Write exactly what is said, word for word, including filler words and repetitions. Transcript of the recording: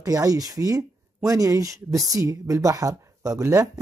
يعيش فيه، وين يعيش؟ بال sea، بالبحر، فأقول له.